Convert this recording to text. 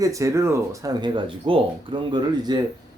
재료로 사용해가지고 그런 거를 이제.